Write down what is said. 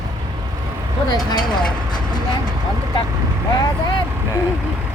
ก็ได้ใครว่ามันแรงหอนกักว่าแท้ นะ